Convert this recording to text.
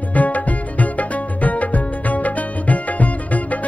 (no speech)